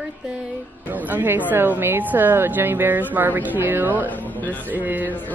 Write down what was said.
Birthday. Okay, so made to Jimmy Bear's Barbecue. This is